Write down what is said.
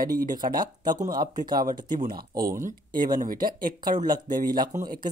වැඩි ඉඩකඩක් දකුණු අප්‍රිකාවට තිබුණා. ඔවුන් ඒ වන විට එක් කඩුල්ලක් දැවී ලකුණු